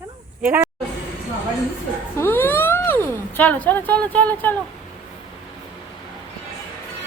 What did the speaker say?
এখানে। চলো চলো চলো চলো চলো।